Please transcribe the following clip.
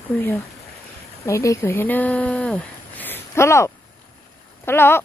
Ui giời, lấy đây cửa cho nó. Thó lộ. Thó lộ.